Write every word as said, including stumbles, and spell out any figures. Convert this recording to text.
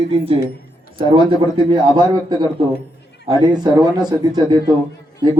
अतिथींचे सर्वांच्या प्रती मी आभार व्यक्त करतो आणि सर्वांना सदिच्छा देतो. एक.